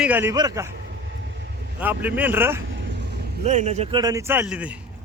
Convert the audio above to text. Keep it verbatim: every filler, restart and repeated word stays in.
निघाली बरं का. आपली मेंढर लयनाच्या कडाने चालली ते.